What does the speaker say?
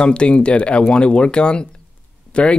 Something that I want to work on. Very